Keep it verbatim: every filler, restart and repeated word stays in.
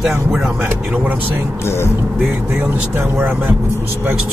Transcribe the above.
Where I'm at. You know what I'm saying? Yeah. They they understand where I'm at with respects.